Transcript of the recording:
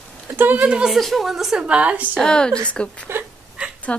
Eu tava vendo você chamando o Sebastian. Oh, desculpa. Então.